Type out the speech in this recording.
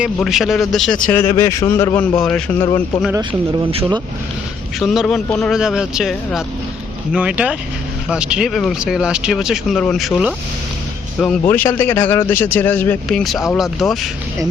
বরিশালের উদ্দেশ্যে ছেড়ে দেবে সুন্দরবন বহরে সুন্দরবন 15, সুন্দরবন 16। সুন্দরবন 15 যাবে হচ্ছে রাত 9টায় ফার্স্ট ট্রিপ, এবং লাস্ট ট্রিপ হচ্ছে সুন্দরবন 16। এবং বরিশাল থেকে ঢাকার উদ্দেশ্যে ছেড়ে আসবে পিঙ্কস আওলা 10।